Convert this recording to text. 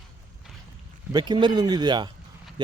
ಬೆಕ್ಕಿನ ಮರಿ ನುಂಗಿದ್ಯಾ?